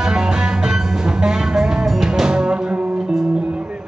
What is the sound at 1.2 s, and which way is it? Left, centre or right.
Music, centre.